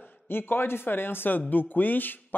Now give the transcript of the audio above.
E qual a diferença do quiz